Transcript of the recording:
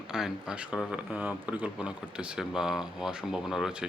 আইন পাশ করার পরিকল্পনা করতেছে বা হওয়ার সম্ভাবনা রয়েছে।